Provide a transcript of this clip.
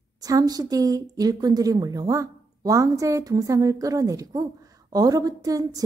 잠시 뒤 일꾼들이 몰려와 왕자의 동상을 끌어내리고 얼어붙은